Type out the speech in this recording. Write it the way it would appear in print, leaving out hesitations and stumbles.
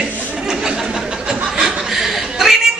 Trinity.